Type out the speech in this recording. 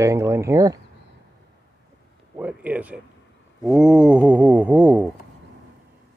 Dangling here. What is it? Ooh.